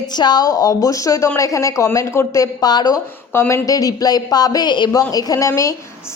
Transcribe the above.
চাও, অবশ্যই তোমরা এখানে কমেন্ট করতে পারো, কমেন্টে রিপ্লাই পাবে। এবং এখানে আমি